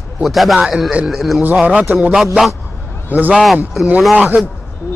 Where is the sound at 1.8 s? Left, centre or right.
Right.